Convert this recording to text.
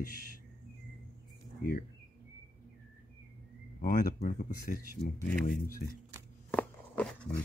Here. Oh, dá pra pôr no capacete. Bom, anyway, não sei.